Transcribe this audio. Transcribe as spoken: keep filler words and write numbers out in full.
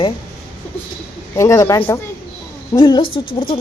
ಹೆಂಗದ ಪ್ಯಾಂಟು? ಎಲ್ಲ ಚುಚ್ಚು ಬಿಡ್ತದೆ.